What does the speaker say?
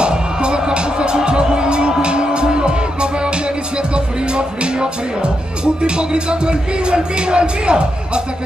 Todo el campo se escucha wii, wii, wii. No veo bien y siento frío, frío, frío. Un tipo gritando el mío, el mío, el mío. Hasta que